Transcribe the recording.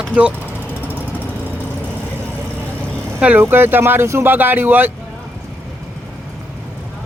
જો લોકોએ તમારું શું બગાડ્યું હોય?